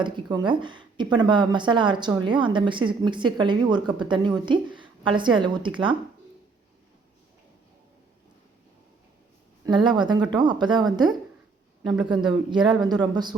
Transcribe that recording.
வதக்கிக்கோங்க. இப்போ நம்ம மசாலா அரைச்சோம் இல்லையா, அந்த மிக்ஸி கழுவி ஒரு கப்பு தண்ணி ஊற்றி அலசி அதில் ஊற்றிக்கலாம். நல்லா வதங்கட்டும். அப்போ தான் வந்து நம்மளுக்கு அந்த இறால் வந்து ரொம்ப.